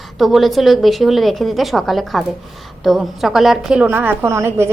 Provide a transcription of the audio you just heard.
তো বলেছিল বেশি হলে রেখে দিতে, সকালে খাবে। তো সকালে আর খেলো না, এখন অনেক বেজে।